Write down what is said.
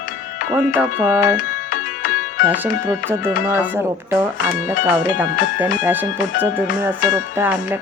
कोणतं फळ? पॅशन फ्रूटचं दुर्मिळ असं रोपटं आणलं कावरे दाम्पत्याने. पॅशन फ्रूटचं दुर्मिळ असं रोपटं आणलं.